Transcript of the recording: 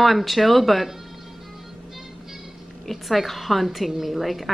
I'm chill, but it's like haunting me. Like,